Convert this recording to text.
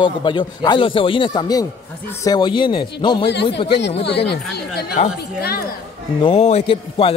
Ocupar yo. Ah, los cebollines también. Cebollines. No, muy, muy pequeños, muy pequeños. ¿Ah? No, es que cuadrado.